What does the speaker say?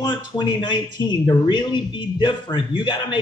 Want 2019 to really be different, you got to make